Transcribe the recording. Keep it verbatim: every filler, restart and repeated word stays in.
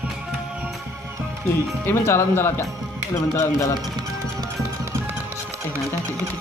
Ih, ini mencolot mencolot, Kak. Ini mencolot mencolot. Eh, nanti adikku.